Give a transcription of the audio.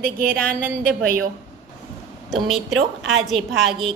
ઘેર આનંદ ભયો. તો મિત્રો, આજે ભાગ 1.